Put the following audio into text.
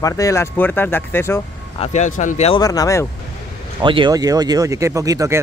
Parte de las puertas de acceso hacia el Santiago Bernabéu. Oye, oye, oye, oye, qué poquito queda.